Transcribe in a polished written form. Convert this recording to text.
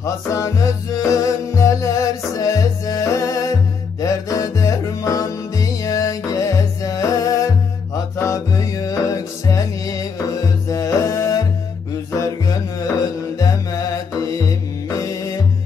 Hasan özün neler sezer, derde derman diye gezer. Hata büyük seni üzer, üzer gönül demedim mi?